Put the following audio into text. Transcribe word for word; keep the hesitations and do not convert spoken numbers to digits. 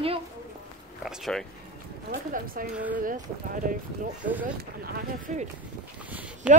That's true. I like that I'm saying all of this and I don't not feel good and I have food.